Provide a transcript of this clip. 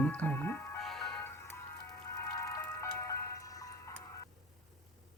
കാണാം.